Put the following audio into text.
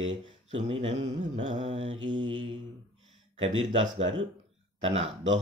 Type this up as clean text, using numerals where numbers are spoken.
సుమిరన్ నాహి. కబీర్ దాస్ గారు తన దోహ.